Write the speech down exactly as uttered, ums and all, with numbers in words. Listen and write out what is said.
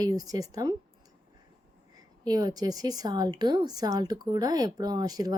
Use చేస్తాం. ఇవి వచ్చేసి సాల్ట్. సాల్ట్ కూడా ఎప్పుడూ ఆశీర్వాద్.